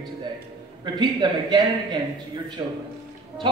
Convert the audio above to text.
Today. Repeat them again and again to your children.